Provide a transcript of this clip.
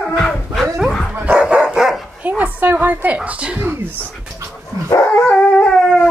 He was so high-pitched. Jeez.